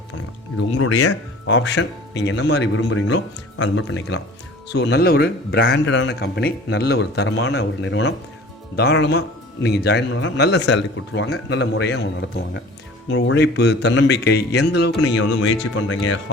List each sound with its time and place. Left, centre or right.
0.5 s a man's voice: left